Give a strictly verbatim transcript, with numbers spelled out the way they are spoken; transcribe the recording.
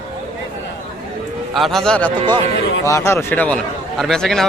আট হাজার, এত কম? ও আঠারো, সেটা বলেন। আর বেচা কিনা?